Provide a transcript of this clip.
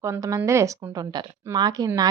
కొంతమంది వేసుకుంటుంటారు.